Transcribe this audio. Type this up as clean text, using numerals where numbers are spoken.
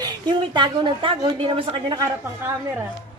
Yung may tago ng tago, hindi naman sa kanya nakaharap ang camera.